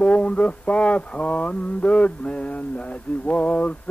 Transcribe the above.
Bones of 500 men as he was.